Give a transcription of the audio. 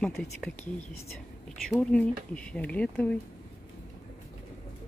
Смотрите, какие есть. И черный, и фиолетовый.